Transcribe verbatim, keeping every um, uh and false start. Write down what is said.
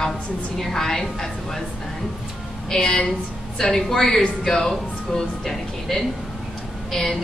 Robertson Senior High, as it was then. And seventy-four years ago, the school was dedicated. And